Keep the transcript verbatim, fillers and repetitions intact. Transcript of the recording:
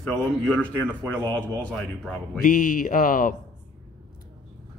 Fill them. You understand the FOIA law as well as I do, probably. The uh,